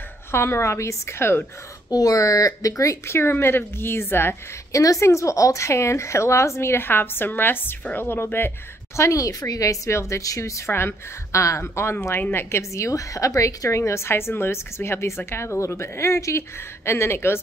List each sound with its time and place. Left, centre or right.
0.3 s a woman's voice: left
1.9 s a woman's voice: left
4.7 s a woman's voice: left
8.9 s a woman's voice: left
10.7 s a woman's voice: left